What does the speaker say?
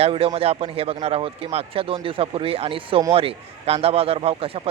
या व्हिडिओमध्ये आपण हे बघणार आहोत की मागच्या 2 दिवसापूर्वी आणि सोमवारी कांदा बाजारभाव कशा.